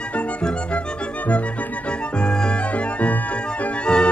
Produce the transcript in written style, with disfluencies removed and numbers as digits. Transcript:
(no speech)